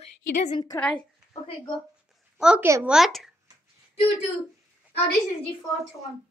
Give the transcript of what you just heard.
He doesn't cry. Okay, go. Okay, what? 2-2. Now this is the fourth one.